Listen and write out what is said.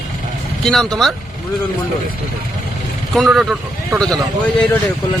কি নাম তোমার? মনিরুল মন্ডল। কোন রোডে টোটো চালাও? ওই এই রোডে, কল্যাণ।